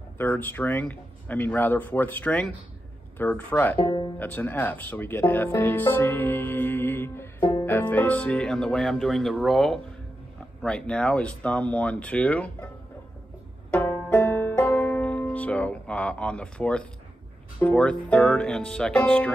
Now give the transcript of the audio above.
Third string, I mean rather fourth string, third fret. That's an F. So we get F, A, C, F, A, C. And the way I'm doing the roll right now is thumb 1, 2. So on the fourth, third, and second string.